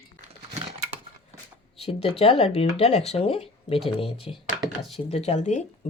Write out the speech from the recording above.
সিদ্ধ চাল আর বিউলির ডাল একসঙ্গে বেটে নিয়েছি। আর সিদ্ধ চাল দিয়ে।